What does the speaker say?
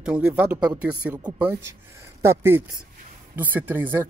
Então, levado para o terceiro ocupante, tapetes do C3